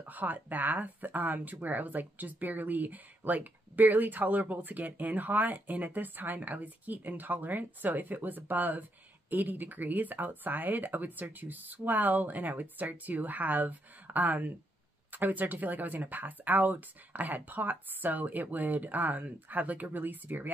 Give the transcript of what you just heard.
Hot bath to where I was like just barely tolerable to get in hot. And at this time I was heat intolerant. So if it was above 80 degrees outside, I would start to swell and I would start to feel like I was going to pass out. I had POTS, so it would have like a really severe reaction.